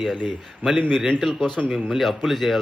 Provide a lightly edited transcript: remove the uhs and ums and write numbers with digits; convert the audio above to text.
చేయాలి, మళ్ళీ మీ రెంటల కోసం మేము మళ్ళీ అప్పులు చేయాలి.